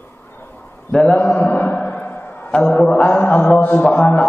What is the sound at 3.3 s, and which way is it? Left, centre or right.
Mantra, left.